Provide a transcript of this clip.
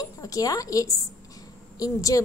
Okay, it's in German.